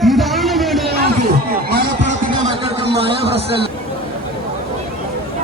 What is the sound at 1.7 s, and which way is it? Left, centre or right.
Music, right.